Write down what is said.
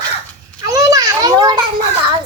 അല്ലുവിനെ അറിഞ്ഞൂടെന്ന്.